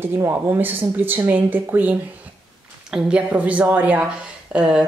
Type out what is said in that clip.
Di nuovo ho messo semplicemente qui in via provvisoria.